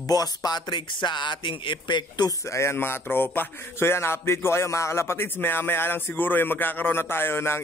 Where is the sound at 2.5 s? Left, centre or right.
Left.